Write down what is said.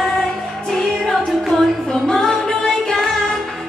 ที่เราทุกคนเฝ้ามองด้วยกัน